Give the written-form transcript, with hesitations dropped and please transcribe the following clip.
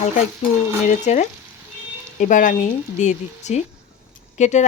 হালকা একটু নেড়ে চেড়ে এবার আমি দিয়ে দিচ্ছি কেটে।